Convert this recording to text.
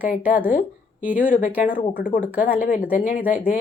ആയിട്ട് അത് 20 രൂപയ്ക്കാണ് റൂട്ടഡ് കൊടുക്കുക. നല്ല വലുത് തന്നെയാണ്. ഇതേ.